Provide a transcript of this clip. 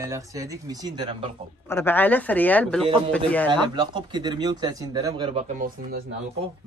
أختي هذيك 200 درهم بالقب. 4000 ريال بالقب ديالها. بلا قب كيدير 130 درهم، غير باقي ما وصلناش نعلقوه.